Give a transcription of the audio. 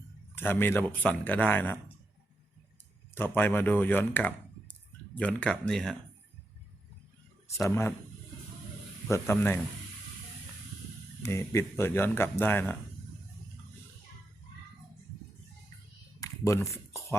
จะมีระบบสั่นก็ได้นะ ต่อไปมาดูย้อนกลับ ย้อนกลับนี่ฮะ สามารถเปิดตำแหน่ง นี่ปิดเปิดย้อนกลับได้นะ บนขวา